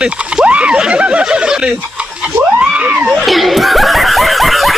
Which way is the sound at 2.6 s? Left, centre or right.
Right.